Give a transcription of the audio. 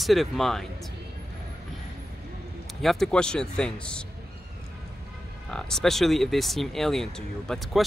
Inquisitive mind. You have to question things, especially if they seem alien to you. But